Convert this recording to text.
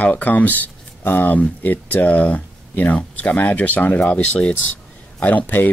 How it comes, you know, it's got my address on it. Obviously, I don't pay.